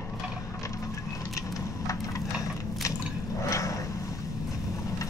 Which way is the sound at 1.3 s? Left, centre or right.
Left.